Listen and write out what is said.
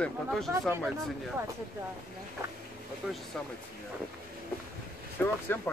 По той же самой цене. Хватит, да. По той же самой цене. Все, всем пока.